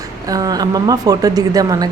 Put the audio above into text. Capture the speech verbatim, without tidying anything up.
అమ్మమ్మ ఫోటో దిగుదాం అనగా.